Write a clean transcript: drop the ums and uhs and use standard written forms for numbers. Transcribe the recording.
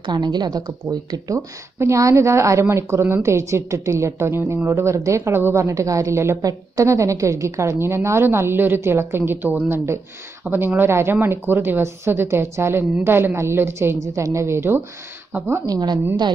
ആണെങ്കിൽ അതൊക്കെ പോയി കിട്ടും. അപ്പോൾ ഞാനിത് അരമണിക്കൂറൊന്നും തേച്ചിട്ടിട്ടില്ല കേട്ടോ. നിങ്ങളോട് വെറുതെ കളവ് പറഞ്ഞിട്ട് കാര്യമില്ലല്ലോ. പെട്ടെന്ന് തന്നെ കഴുകി കളഞ്ഞു. എന്നാലും നല്ലൊരു തിളക്കം എനിക്ക് തോന്നുന്നുണ്ട്. അപ്പോൾ നിങ്ങളൊരു അരമണിക്കൂർ ദിവസം ഇത് തേച്ചാൽ എന്തായാലും നല്ലൊരു ചേഞ്ച് തന്നെ വരും. അപ്പോൾ നിങ്ങളെന്തായാലും